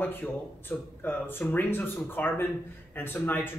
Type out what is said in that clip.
Molecule, so some rings of some carbon and some nitrogen.